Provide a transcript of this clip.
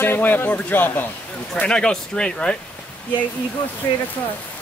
Same way up over jawbone. And I go straight, right? Yeah, you go straight across.